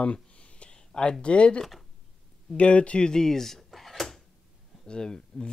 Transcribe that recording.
I did go to these